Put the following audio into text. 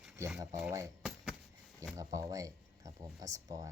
เตรียมกระเป๋าไว้ เตรียมกระเป๋าไว้ครับผม พาสปอร์ต